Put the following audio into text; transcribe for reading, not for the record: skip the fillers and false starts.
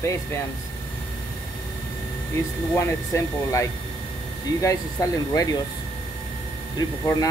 Basebands is one example. Like, you guys installing radios 3.49.